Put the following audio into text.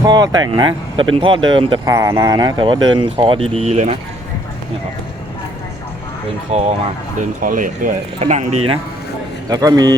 ท่อแต่งนะแต่เป็นท่อเดิมแต่ผ่ามานะ แต่ว่าเดินคอดีๆเลยนะ เนี่ยครับ เดินคอมาเดินคอเลสด้วยก็ดังดีนะ แล้วก็มี